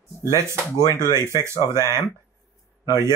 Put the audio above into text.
Let's go into the effects of the amp. Now here